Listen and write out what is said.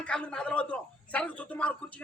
கலந்து அதில் வந்துடும். சரக்கு சுத்தமாக குடிச்சு.